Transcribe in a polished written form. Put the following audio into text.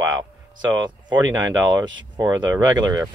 Wow. So $49 for the regular air.